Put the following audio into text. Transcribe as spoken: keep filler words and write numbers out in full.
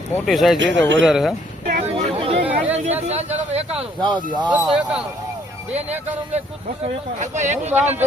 મોટી સાઈઝ જોઈએ તો વધારે છે. એકાણું. બસો એકાણું. બે ને એકાણું.